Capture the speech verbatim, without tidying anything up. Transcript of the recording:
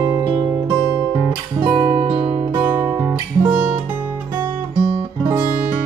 (no speech)